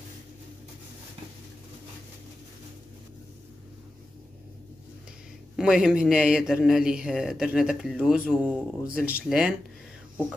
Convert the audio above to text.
المهم هنايا درنا ليه، درنا داك اللوز وزلجلان.